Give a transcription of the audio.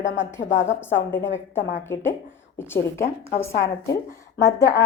മധ്യഭാഗം സൗണ്ടിനെ വ്യക്തമാക്കിയിട്ട് ഉച്ചരിക്കാം. അവസാനത്തിൽ മദ്.